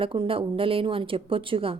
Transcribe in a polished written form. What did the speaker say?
పడకుండా ఉండలేను అని చెప్పొచ్చుగా.